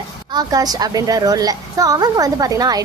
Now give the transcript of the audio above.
ஆகாஷ் அப்படின்ற ரோல்ல. ஸோ அவங்க வந்து பார்த்தீங்கன்னா